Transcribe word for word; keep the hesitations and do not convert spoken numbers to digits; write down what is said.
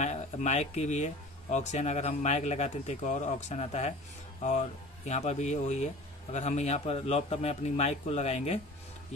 Mic की भी है ऑप्शन, अगर हम माइक लगाते हैं तो एक और ऑप्शन आता है। और यहाँ पर भी ये वही है, अगर हम यहाँ पर लैपटॉप में अपनी माइक को लगाएंगे।